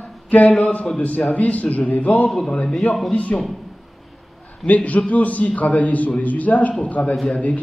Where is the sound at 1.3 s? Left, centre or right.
Left.